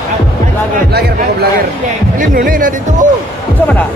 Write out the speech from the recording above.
Vlogger. Vlogger po ko, vlogger. Ilim nun na dito. Oh. Sa man na?